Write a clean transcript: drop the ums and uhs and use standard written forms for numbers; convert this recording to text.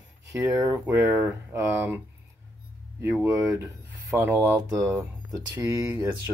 Here where you would funnel out the tea, it's